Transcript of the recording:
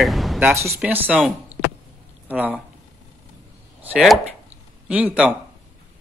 Da suspensão. Olha lá, ó. Certo? Então.